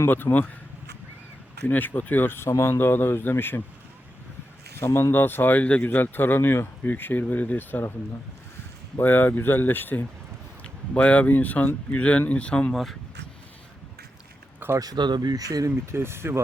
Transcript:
Batımı. Güneş batıyor. Samandağ'da özlemişim. Samandağ sahilde güzel taranıyor Büyükşehir Belediyesi tarafından. Bayağı güzelleşti. Bayağı bir insan, yüzen insan var. Karşıda da Büyükşehir'in bir tesisi var.